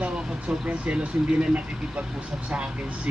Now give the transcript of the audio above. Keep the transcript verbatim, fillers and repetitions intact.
Daw ako sobrang selos, hindi na nakikipag-usap sa akin si.